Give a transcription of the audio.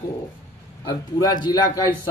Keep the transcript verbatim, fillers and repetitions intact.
को अब पूरा जिला का इस।